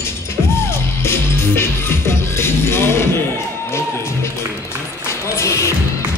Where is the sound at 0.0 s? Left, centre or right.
Left.